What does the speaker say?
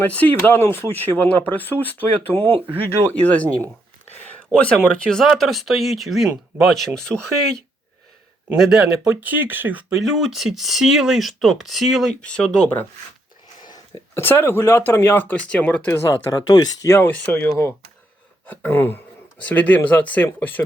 На цій в даному случаї вона присутствує, тому відео і зазніму. Ось амортизатор стоїть, він, бачимо, сухий, ніде не потікший, в пилюці, цілий, шток цілий, все добре. Це регулятор м'якості амортизатора. Тобто я ось його слідим за цим ось.